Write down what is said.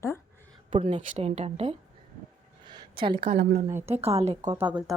ఇప్పుడు నెక్స్ట్ ఏంటంటే చలికాలంలోనైతే కాళ్ళు ఎక్కువ పగులుతూ.